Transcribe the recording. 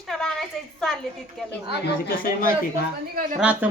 आणायचं चालले तितक्या लवकर. म्हणजे कसं आहे माहिती आहे का, रात.